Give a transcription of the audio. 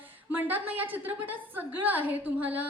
म्हणतात ना, या चित्रपटात सगळं आहे तुम्हाला.